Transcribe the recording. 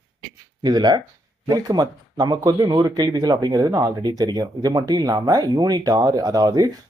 இதில் நமக்கு வந்து 100 கேள்விகள் அப்படிங்கிறது நான் ஆல்ரெடி தெரியும். இது மட்டும் இல்லாமல் யூனிட் 6, அதாவது